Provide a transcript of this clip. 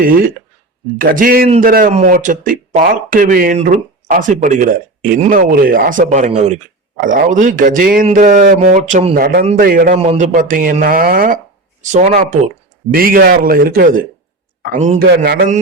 கஜேந்திர மோட்சத்தை பார்க்க வேண்டும் ஆசைப்படுகிறார். என்ன ஒரு ஆசை பாருங்க அவருக்கு. அதாவது கஜேந்திர மோட்சம் நடந்த இடம் வந்து பாத்தீங்கன்னா சோனாப்பூர், பீகார்ல இருக்காது. அங்க நடந்த